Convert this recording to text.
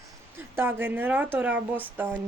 Так, генератори або останні.